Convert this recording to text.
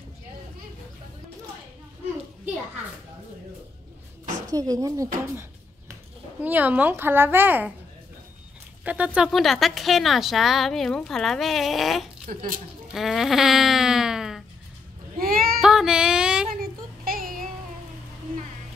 Cái nhân được cho mà. Mình ở mong phá la về. Cái tôi cho phun đã tắc khe nào sao? Mình mong phá la về. À. Bao nè.